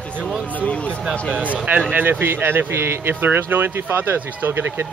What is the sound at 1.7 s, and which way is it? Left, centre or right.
Speech, right.